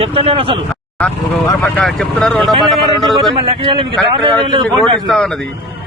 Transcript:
చెప్తలేరు అసలు. ఒక మాట చెప్తున్నారు, రెండో మాట మళ్ళీ రెండో రోజు మళ్ళీ లెక్క చేయాలి, మీకు దారి కలెక్టర్ గారు వచ్చి మీకు రోడ్డు ఇస్తామన్నది.